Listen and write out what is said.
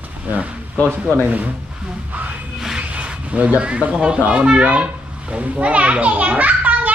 Dạ. Cô xích qua này này. Rồi dịch người ta có hỗ trợ mình gì không? Cũng có.